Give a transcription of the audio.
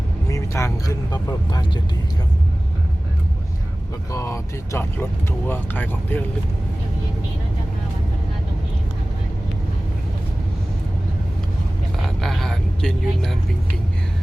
มีทางขึ้นพระบรมธาตุเจดีย์ครับ แล้วก็ที่จอดรถทัวร์ขายของที่ระลึก เดี๋ยวเย็นนี้เราจะมาวัดพระธาตุตรงนี้ค่ะมาที่ค่ะ ร้านอาหารจีนยูนนานปิงกิง